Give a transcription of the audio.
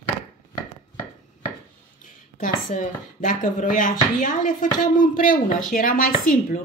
Ca să, dacă vroia și ea, le făceam împreună și era mai simplu.